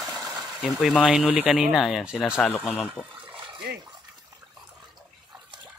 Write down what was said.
Yan po yung mga hinuli kanina. Ayan, sinasalok naman po.